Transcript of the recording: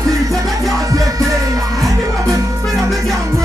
Anyway, me have the gang.